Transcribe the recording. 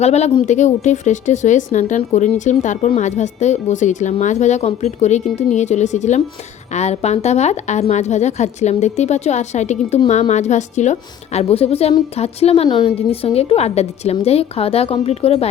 সকালবেলা ঘুম থেকে উঠে ফ্রেশ ট্রেশ হয়ে স্নান টান করে নিয়েছিলাম, তারপর মাছ ভাজতে বসে গেছিলাম। মাছ ভাজা কমপ্লিট করেই কিন্তু নিয়ে চলে এসেছিলাম, আর পান্তা ভাত আর মাছ ভাজা খাচ্ছিলাম, দেখতেই পাচ্ছ। আর সাইডে কিন্তু মা মাছ ভাজছিল, আর বসে বসে আমি খাচ্ছিলাম আর ননদিনীর সঙ্গে একটু আড্ডা দিচ্ছিলাম। যাই হোক, খাওয়া দাওয়া কমপ্লিট করে।